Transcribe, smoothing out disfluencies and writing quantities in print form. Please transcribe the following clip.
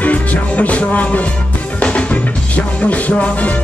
Cha mwisho wangu, cha mwisho wangu.